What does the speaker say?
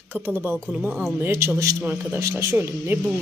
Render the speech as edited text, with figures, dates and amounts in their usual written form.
Kapalı balkonuma almaya çalıştım arkadaşlar. Şöyle ne buldum.